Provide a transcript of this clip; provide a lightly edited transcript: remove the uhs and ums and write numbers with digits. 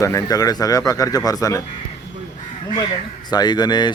यांच्याकडे सगळ्या प्रकारचे फरसाण आहेत. मुंबईला ना? साई गणेश.